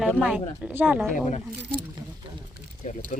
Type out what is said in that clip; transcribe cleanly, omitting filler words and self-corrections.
Lawv maim zaj lawv ua.